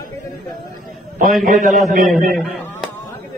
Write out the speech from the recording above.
Point के तलाश में।